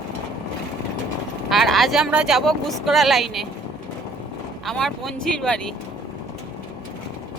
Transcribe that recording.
আর আজ আমরা যাব গুসকরা লাইনে, আমার বোনঝির বাড়ি।